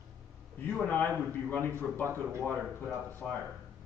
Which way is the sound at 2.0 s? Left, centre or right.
Right.